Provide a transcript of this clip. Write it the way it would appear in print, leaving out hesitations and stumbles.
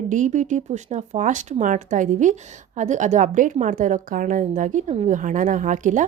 DBT ಪುಷ್ನ fast ಮಾಡ್ತಾ ಇದ್ದೀವಿ. ಅದು ಅಪ್ಡೇಟ್ ಮಾಡ್ತಾ ಇರೋ ಕಾರಣದಿಂದಾಗಿ ನಮಗೆ ಹಣನ ಹಾಕಿಲ್ಲ.